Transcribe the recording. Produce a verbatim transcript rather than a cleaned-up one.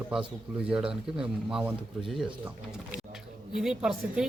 పాస్బుక్లు చేయడానికి మేము మా వంతు కృషి చేస్తాం. ఇది పరిస్థితి.